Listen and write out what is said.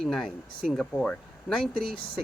Singapore 936.